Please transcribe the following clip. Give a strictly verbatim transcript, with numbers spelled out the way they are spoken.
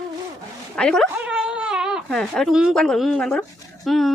আরে করো। হ্যাঁ, এবার একটু উম গান করো, উম গান করো, উম।